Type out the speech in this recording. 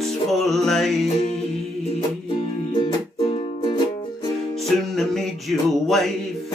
For life. Soon I made your wife.